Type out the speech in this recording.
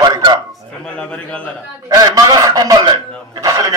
Barika. Maga si kumballe. Iti silinge.